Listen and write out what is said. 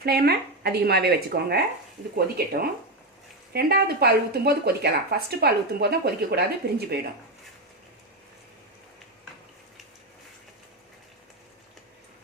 ஃப்ளேமை அதிகமாகவே வச்சுக்கோங்க. இது கொதிக்கட்டும். ரெண்டாவது பால் ஊற்றும் போது கொதிக்கலாம். ஃபஸ்ட்டு பால் ஊற்றும் போது தான் கொதிக்கக்கூடாது, பிரிஞ்சு போயிடும்.